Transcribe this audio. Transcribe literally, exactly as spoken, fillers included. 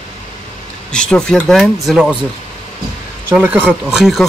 לשטוף ידיים זה לא עוזר. אפשר לקחת הכי.